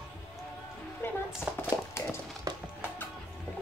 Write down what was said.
Three months. Good.